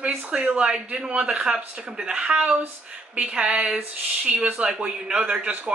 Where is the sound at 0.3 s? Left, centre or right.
Right.